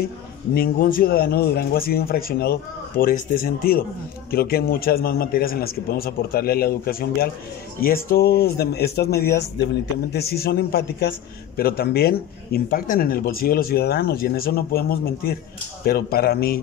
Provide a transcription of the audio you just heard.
Ningún ciudadano de Durango ha sido infraccionado por este sentido. Creo que hay muchas más materias en las que podemos aportarle a la educación vial y estas medidas definitivamente sí son empáticas, pero también impactan en el bolsillo de los ciudadanos y en eso no podemos mentir. Pero para mí,